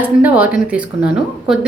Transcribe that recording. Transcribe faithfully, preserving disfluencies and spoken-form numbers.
నిండా వాటర్ని తీసుకున్నాను. కొద్ది.